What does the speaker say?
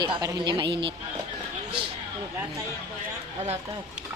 Para hindi mainit. Alata.